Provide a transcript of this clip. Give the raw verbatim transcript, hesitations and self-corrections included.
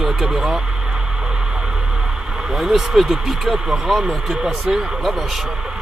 La caméra. Il y a une espèce de pick-up Ram qui est passé, la vache.